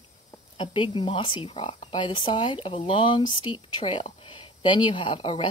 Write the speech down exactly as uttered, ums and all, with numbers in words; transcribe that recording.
A big mossy rock by the side of a long, steep trail. Then you have a